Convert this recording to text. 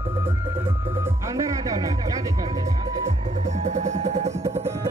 अंदर आ जाओ ना, क्या दिक्कत है?